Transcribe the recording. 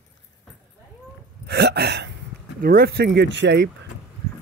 The roof's in good shape.